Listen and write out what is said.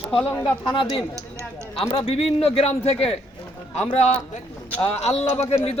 সলঙ্গা থানাধীন আমরা বিভিন্ন গ্রাম থেকে আমরা আল্লাহ পাকের।